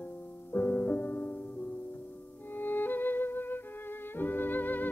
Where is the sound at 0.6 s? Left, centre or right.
Left.